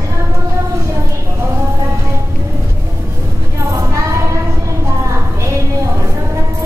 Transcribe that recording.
番搭乗口よりご搭乗ください。今日もスターアライアンスメンバー ANA をご利用ください。